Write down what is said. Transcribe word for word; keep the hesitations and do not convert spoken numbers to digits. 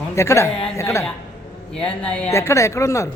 ఎక్కడ ఎక్కడ? ఏందయ్యా? ఎక్కడ ఎక్కడున్నారు?